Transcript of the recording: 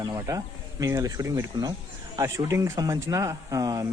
అనమాట. మేము ఇలా షూటింగ్ పెట్టుకున్నాం. ఆ షూటింగ్కి సంబంధించిన.